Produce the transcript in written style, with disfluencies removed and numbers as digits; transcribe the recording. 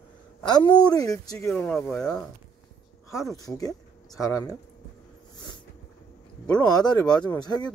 아무리 일찍 일어나봐야 하루 2개? 잘하면? 물론 아다리 맞으면 3개도.